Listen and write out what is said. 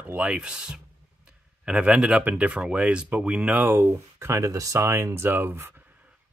Lives and have ended up in different ways, but we know kind of the signs of